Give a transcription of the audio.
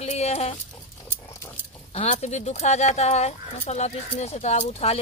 लिए हैं, हाथ भी दुखा जाता है मसाला पीसने से, तो अब उठा ले।